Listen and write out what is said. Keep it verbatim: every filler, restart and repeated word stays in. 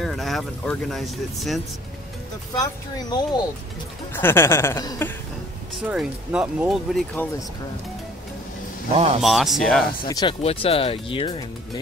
And I haven't organized it since. The factory mold. Sorry, not mold. What do you call this crap? Moss. Moss, yeah. Moss. Hey Chuck, what's a uh, year and name?